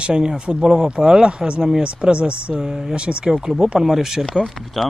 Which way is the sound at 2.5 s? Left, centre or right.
Centre.